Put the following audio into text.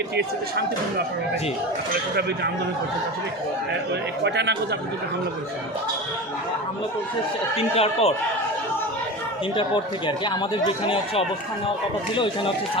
টিএসসিতে শান্তিপূর্ণ আপনারা কোটা বিরোধী আন্দোলন করছেন, আসলে কয়টা নাগদ আপনাদের হামলা করেছেন? হামলা করছে 3টার পর থেকে আর কি। আমাদের যেখানে হচ্ছে অবস্থান নেওয়ার কথা ছিল ওইখানে হচ্ছে।